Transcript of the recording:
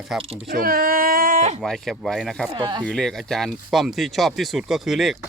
ครับคุณผู้ชม แคปไว้แคปไว้นะครับ ก็คือเลขอาจารย์ป้อมที่ชอบที่สุดก็คือเลข